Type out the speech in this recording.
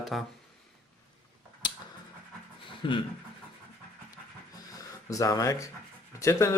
Zamek. Gdzie ten